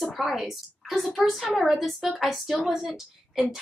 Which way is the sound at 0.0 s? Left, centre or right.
Centre.